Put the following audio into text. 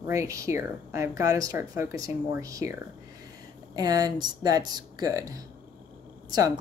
Right here. I've got to start focusing more here. And that's good. So I'm